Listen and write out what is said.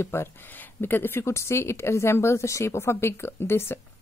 Dipper, because if you could see, it resembles the shape of a big this.